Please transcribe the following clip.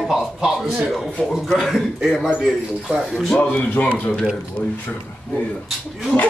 Pops popping shit on folks' grave. And my daddy gonna clap your shit. I was in the joint with your daddy, boy. You tripping. Yeah. You.